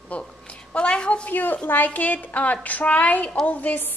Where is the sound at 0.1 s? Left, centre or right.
Left.